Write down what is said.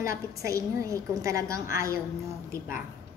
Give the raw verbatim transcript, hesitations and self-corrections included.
Malapit sa inyo eh, kung talagang ayaw nyo, di ba?